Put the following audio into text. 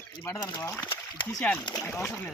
ఇది పడదనుకో, ఇది తీసేయాలి, మనకు అవసరం లేదు.